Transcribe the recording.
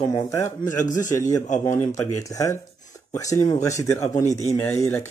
Commentaire، ما تعكزوش عليا ب abonner بطبيعة الحال، وحتى اللي ما بغاش يدير abonner يدعي معايا الا.